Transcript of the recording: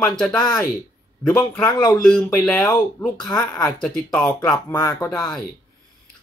มันจะได้หรือบางครั้งเราลืมไปแล้วลูกค้าอาจจะติดต่อกลับมาก็ได้